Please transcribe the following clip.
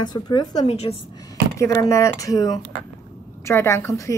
Transfer proof. Let me just give it a minute to dry down completely.